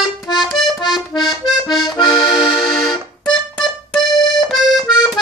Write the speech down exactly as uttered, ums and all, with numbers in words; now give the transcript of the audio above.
(no speech)